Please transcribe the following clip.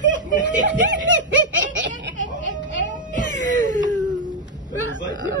Seid ihr?